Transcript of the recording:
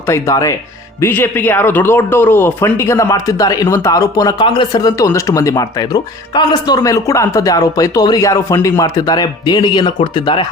ಇದ್ದಾರೆ, ಬಿಜೆಪಿಗೆ ಯಾರೋ ದೊಡ್ಡ ದೊಡ್ಡವರು ಫಂಡಿಂಗ್ ಅನ್ನ ಮಾಡ್ತಿದ್ದಾರೆ ಎನ್ನುವಂಥ ಆರೋಪವನ್ನು ಕಾಂಗ್ರೆಸ್ ಸೇರಿದಂತೆ ಒಂದಷ್ಟು ಮಂದಿ ಮಾಡ್ತಾ ಇದ್ರು. ಕಾಂಗ್ರೆಸ್ನವ್ರ ಮೇಲೂ ಕೂಡ ಅಂಥದ್ದೇ ಆರೋಪ ಇತ್ತು. ಅವರಿಗೆ ಯಾರೋ ಫಂಡಿಂಗ್ ಮಾಡ್ತಿದ್ದಾರೆ, ದೇಣಿಗೆಯನ್ನು ಕೊಡ್ತಿದ್ದಾರೆ.